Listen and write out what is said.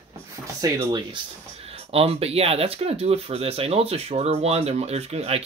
To say the least. But yeah, that's gonna do it for this. I know it's a shorter one. I